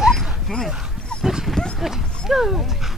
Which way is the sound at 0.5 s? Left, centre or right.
Left.